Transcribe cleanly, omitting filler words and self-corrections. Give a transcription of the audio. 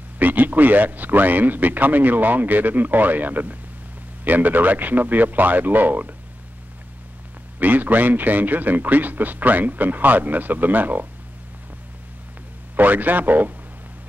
The equiaxed grains becoming elongated and oriented in the direction of the applied load. These grain changes increase the strength and hardness of the metal. For example,